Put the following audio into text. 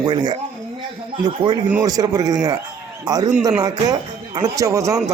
கோயிலுங்க. இந்த கோயிலுக்கு இன்னொரு சிறப்பு இருக்குதுங்க. அருந்த நாக்க அணைச்சவ தான்.